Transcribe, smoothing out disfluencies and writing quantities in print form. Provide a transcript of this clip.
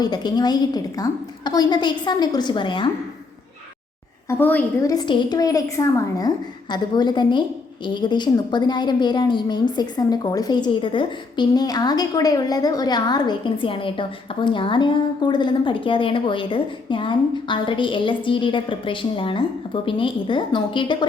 ഇതൊക്കെ ഇനി വൈകിട്ടെടുക്കാം. അപ്പോൾ ഇന്നത്തെ എക്സാമിനെ കുറിച്ച് പറയാം. അപ്പോൾ ഇതൊരു സ്റ്റേറ്റ് വൈഡ് എക്സാമാണ്. അതുപോലെ തന്നെ ഏകദേശം 30,000 പേരാണ് ഈ മെയിൻസ് എക്സാമിന് ക്വാളിഫൈ ചെയ്തത്. പിന്നെ ആകെ കൂടെ ഉള്ളത് ഒരു 6 വേക്കൻസിയാണ് കേട്ടോ. അപ്പോൾ ഞാൻ കൂടുതലൊന്നും പഠിക്കാതെയാണ് പോയത്. ഞാൻ ആൾറെഡി LSGDയുടെ പ്രിപ്പറേഷനിലാണ്. അപ്പോൾ പിന്നെ ഇത് നോക്കിയിട്ട് കുറേ.